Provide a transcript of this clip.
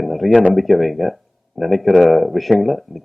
நிறைய நம்பிக்கை வைங்க. நினைக்கிற விஷயங்களை.